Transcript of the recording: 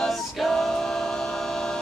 Sky.